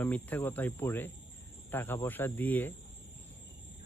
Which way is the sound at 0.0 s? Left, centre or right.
Centre.